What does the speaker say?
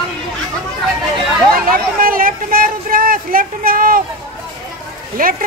Left में Rudresh, left में आओ, लेफ्ट।